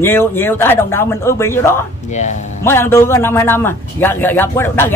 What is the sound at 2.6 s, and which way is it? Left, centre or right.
A man's voice, centre.